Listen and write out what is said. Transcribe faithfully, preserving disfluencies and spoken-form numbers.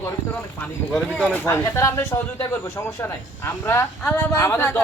ঘরের ভিতরে অনেক পানি। ঘরের ভিতরে অনেক পানি। এতারা আমরা সহযোগিতা করবো, সমস্যা নাই। আমরা আমাদের।